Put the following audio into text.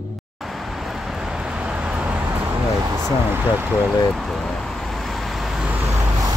Gledajte samo kako je lepo.